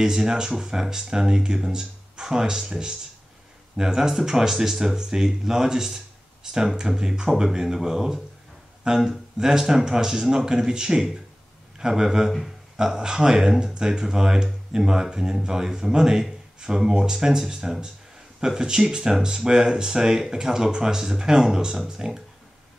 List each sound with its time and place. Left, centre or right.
0.0 s speech: centre
12.3 s speech: centre
12.7 s speech: centre